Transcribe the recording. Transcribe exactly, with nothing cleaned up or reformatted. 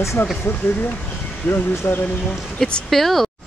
That's not the foot video? You don't use that anymore? It's filled.